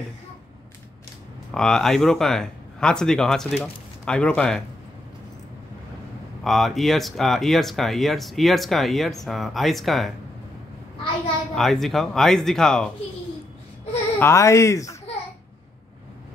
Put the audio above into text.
Eyebrow कहाँ है? हाथ से दिखाओ, हाथ से दिखाओ। आईब्रो कहाँ है? और ईयर्स, ईयर्स कहाँ है? ईयर्स, ईयर्स कहाँ है? ईयर्स, आईज कहाँ है? आईज दिखाओ, आईज दिखाओ, आईज।